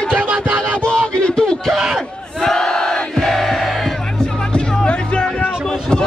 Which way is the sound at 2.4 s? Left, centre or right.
Centre.